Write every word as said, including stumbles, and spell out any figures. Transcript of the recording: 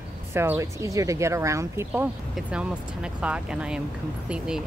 So it's easier to get around people. It's almost ten o'clock and I am completely